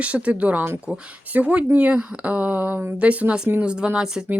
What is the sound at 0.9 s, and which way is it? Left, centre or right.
Speech, right.